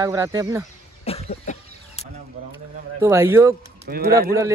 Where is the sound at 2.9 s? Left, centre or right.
Centre.